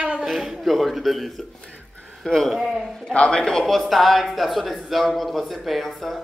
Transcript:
Que horror, que delícia. É. Calma aí que eu vou postar antes da sua decisão enquanto você pensa.